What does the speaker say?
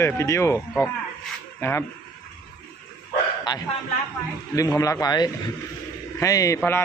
อพี่ดิวก็ นะครับ ไป ความรักไว้ ลืมความรักไว้ ให้พระ